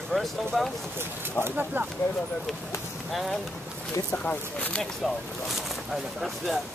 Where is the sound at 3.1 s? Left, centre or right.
Centre.